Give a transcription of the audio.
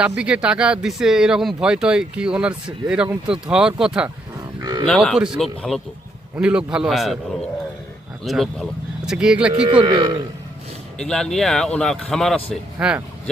রাব্বিকে টাকা দিছে এরকম ভয় টয় কি ওনার এরকম তো হওয়ার কথা? না না, লোক ভালো তো। উনি লোক ভালো আছে। হ্যাঁ, ভালো লোক। উনি লোক ভালো। আচ্ছা, কি এগুলা কি করবে উনি? এগুলা নিয়ে ওনার খামার আছে। হ্যাঁ।